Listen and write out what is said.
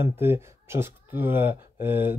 Przez które